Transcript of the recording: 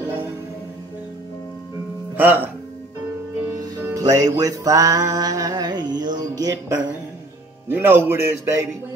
Learn. Huh. Play with fire, you'll get burned. You know who it is, baby.